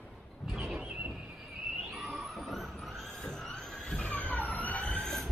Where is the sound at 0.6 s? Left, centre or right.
Centre.